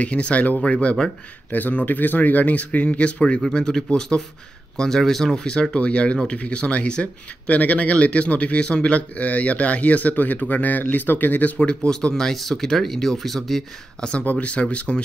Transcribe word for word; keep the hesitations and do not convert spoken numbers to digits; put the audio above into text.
এইখিনি চাই ল'ব পাৰিব এবাৰ। তাৰপিছত notification regarding screening test for recruitment to the post of conservation officer। তো ইয়াৰে নটিফিকেশ্যন আহিছে। তো এনেকৈ এনেকৈ লেটেষ্ট নটিফিকেশ্যনবিলাক ইয়াতে আহি আছে। তো সেইটো কাৰণে list of candidates for the post of night chowkidar in the office of the Assam Public Service Commission।